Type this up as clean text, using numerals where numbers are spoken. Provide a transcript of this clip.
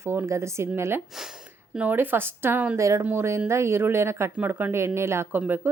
Phone ಗದರಿಸಿದ ಮೇಲೆ ನೋಡಿ, first ಒಂದು 2-3ರಿಂದ ಈರುಳ್ಳಿಯನ್ನು ಕಟ್ ಮಾಡ್ಕೊಂಡು ಎಣ್ಣೆಯಲ್ಲಿ ಹಾಕ್ಕೊಬೇಕು.